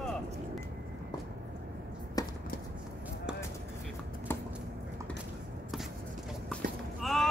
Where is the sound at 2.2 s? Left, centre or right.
Centre.